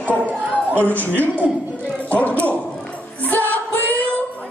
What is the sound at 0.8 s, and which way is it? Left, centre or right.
Speech, left.